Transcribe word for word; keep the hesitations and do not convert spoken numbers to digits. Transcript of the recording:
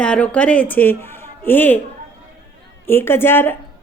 વધારો કરે છે એ એક હજાર.